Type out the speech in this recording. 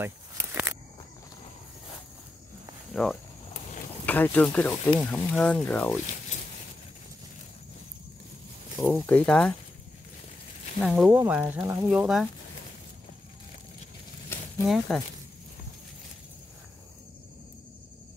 Rồi khai trương cái đầu tiên không hên rồi. Ủa kỹ ta, nó ăn lúa mà sao nó không vô ta, nhát rồi.